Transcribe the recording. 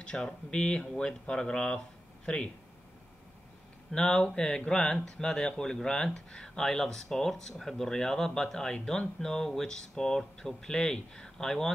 Picture B with paragraph 3. Now Grant، ماذا يقول Grant؟ I love sports، أحب الرياضة، but I don't know which sport to play. I want.